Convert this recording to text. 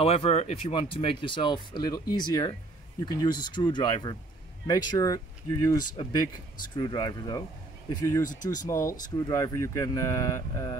However, if you want to make yourself a little easier, you can use a screwdriver. Make sure you use a big screwdriver though. If you use a too small screwdriver, you can